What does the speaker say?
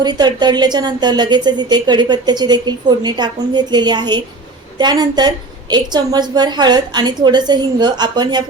मोहरी तडतडल्याच्या नंतर लगेचच इथे कढीपत्त्याची देखील फोडणी टाकून घेतलेली आहे. त्यानंतर 1 चम्मचभर हळद आणि थोडंसं हिंग आपण ह्या.